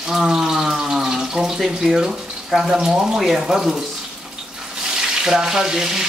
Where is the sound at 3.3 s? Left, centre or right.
Centre.